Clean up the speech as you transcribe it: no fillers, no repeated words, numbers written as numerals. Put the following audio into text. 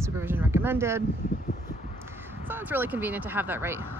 Supervision recommended. So it's really convenient to have that right